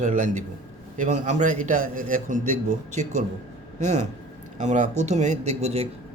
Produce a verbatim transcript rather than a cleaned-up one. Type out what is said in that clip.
Line দিব এবং আমরা এটা এখন দেখব, চেক করব। হ্যাঁ, আমরা প্রথমে দেখব যে।